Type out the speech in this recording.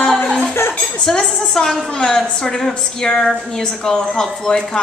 So this is a song from a sort of obscure musical called Floyd.